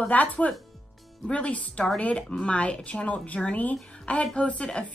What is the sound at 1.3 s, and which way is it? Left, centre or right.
A woman's voice, left.